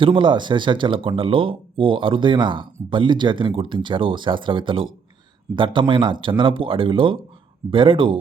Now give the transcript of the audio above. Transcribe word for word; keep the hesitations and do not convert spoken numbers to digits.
తిరుమల శేషాచల కొండల్లో ఓ అరుదైన బల్లి జాతిని గుర్తించారు శాస్త్రవేత్తలు. దట్టమైన చందనపు అడవిలో బెరడు.